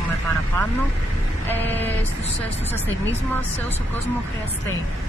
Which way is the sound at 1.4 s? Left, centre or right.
Centre.